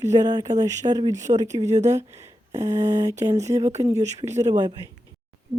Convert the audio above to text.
Üzere arkadaşlar. Bir sonraki videoda kendinize iyi bakın. Görüşmek üzere. Bay bay.